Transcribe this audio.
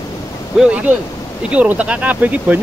Kowe iki urung teka kabeh iki banyu.